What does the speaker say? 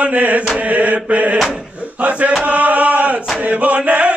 नेज़े पे, हसरत से वो।